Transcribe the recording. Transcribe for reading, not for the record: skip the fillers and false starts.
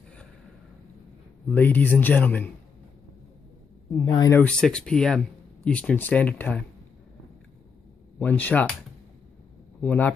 Ladies and gentlemen, 9:06 p.m. Eastern Standard Time. One shot, one